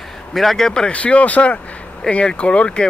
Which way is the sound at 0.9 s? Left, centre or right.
Left.